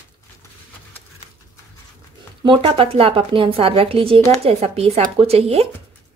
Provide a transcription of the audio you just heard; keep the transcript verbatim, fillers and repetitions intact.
मोटा पतला आप अपने अनुसार रख लीजिएगा, जैसा पीस आपको चाहिए।